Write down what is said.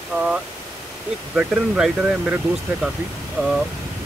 एक veteran writer है, मेरे दोस्त है काफ़ी।